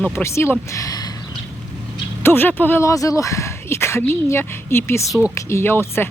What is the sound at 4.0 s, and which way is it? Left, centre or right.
Speech, left.